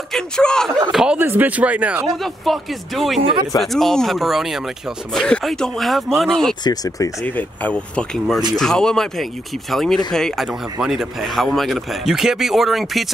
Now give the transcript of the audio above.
fucking truck! Call this bitch right now. Who the fuck is doing this? If it's all pepperoni, I'm going to kill somebody. I don't have money. Seriously, please. David, I will fucking murder you. How am I paying? You keep telling me to pay. I don't have money to pay. How am I going to pay? You can't be ordering pizza